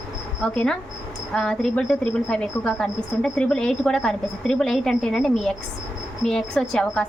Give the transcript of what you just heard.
ఓకేనా? 222, 555 ఎక్కువగా కనిపిస్తుంటే 888 కూడా కనిపిస్తుంది. 888 అంటే ఏంటంటే మీ ఎక్స్ వచ్చే అవకాశం.